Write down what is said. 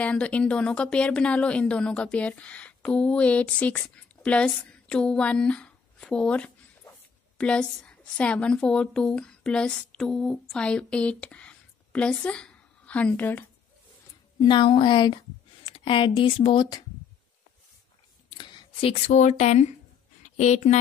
इन दोनों का पेयर बना लो, इन दोनों का pair 286 plus 214 plus 742 plus 258 plus 100। Now add this both 6 4 10 8 9।